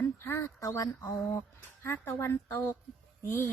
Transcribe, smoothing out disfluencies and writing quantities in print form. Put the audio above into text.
ภาคตะวันออก ภาคตะวันตก นี่